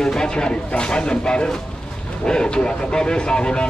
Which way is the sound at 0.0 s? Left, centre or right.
Centre.